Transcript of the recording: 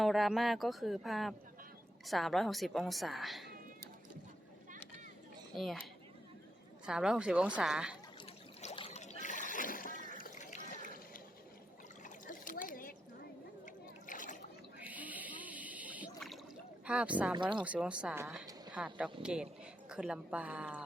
โนรามาก็คือภาพ 360 องศา นี่ไง360 องศา ภาพ 360 องศา หาดดอกเกดเขื่อนลำปาว